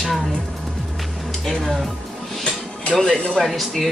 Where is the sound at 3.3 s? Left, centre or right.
Centre.